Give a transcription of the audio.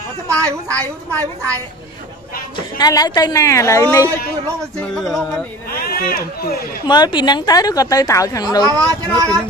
สบายผู้ชายผู้ชายผู้ชาย ឥឡូវទៅណាឥឡូវនេះ? គេអុំទូក។ មើលពីហ្នឹងទៅឬក៏ទៅតោយខាងនោះ? មើលពីនឹង។